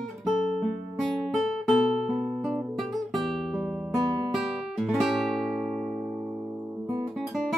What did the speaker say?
(no speech)